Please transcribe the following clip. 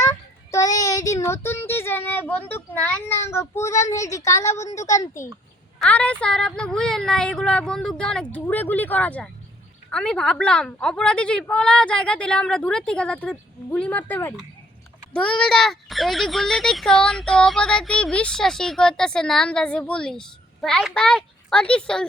তোরে এই যে নতুন ডিজাইনের বন্দুক নাই না গো, পুরান হেজি কালা বন্দুক আনতি। আরে স্যার, আপনি বুঝেন না, এগুলো বন্দুক দিয়ে অনেক দূরে গুলি করা যায়। আমি ভাবলাম অপরাধী যদি পলা জায়গা দিলে আমরা দূরের থেকে যাতে গুলি মারতে পারি। দুই বেটা, এই যে গুলি দেখে তো অপরাধী বিশ্বাসই করতেছে না আমরা যে পুলিশ। ভাই ভাই, অডিশন।